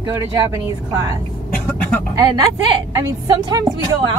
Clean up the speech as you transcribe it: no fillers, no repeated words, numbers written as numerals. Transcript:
Go to Japanese class. And that's it. I mean, sometimes we go out.